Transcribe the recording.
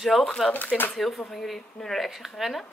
Zo geweldig. Ik denk dat heel veel van jullie nu naar de Action gaan rennen.